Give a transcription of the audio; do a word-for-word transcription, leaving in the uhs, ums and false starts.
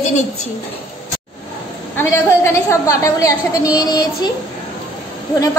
নিচ্ছি। আমি দেখো এখানে সব বাটাগুলি একসাথে নিয়ে নিয়েছি। ধনে।